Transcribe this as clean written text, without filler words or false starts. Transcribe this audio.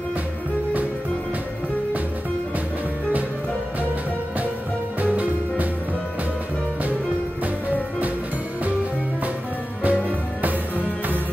(no speech)